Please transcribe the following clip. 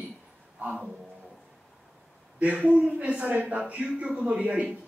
デフォルメされた究極のリアリティ。